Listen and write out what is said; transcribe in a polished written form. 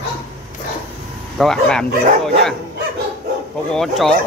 Các bạn làm thử thôi nhá. Không có con chó.